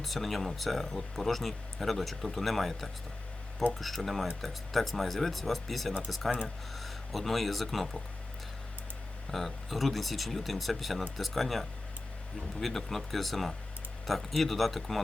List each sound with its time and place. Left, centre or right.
0.0 s speech: centre
9.3 s speech: centre